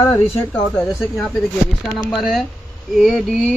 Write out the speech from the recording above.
Reset का होता है। जैसे कि यहाँ पे देखिए इसका नंबर है AD।